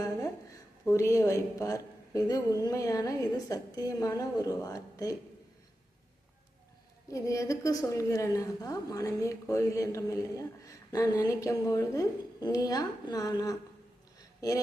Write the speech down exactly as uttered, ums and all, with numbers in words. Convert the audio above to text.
புரிய வைப்பார். இது உண்மையான, இது சத்தியமான ஒரு வார்த்தை. இது எதுக்கு சொல்கிறேனாக்கா, மனமே கோயில் என்றும் இல்லையா? நான் நினைக்கும் பொழுது நீயா நானா?